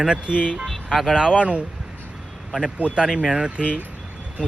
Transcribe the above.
મહેનતથી આગળ આવવાનું અને પોતાની મહેનતથી.